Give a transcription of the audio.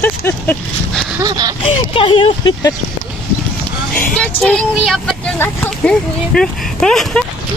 Kaya mo yan. You're cheering me up, but you're not helping me.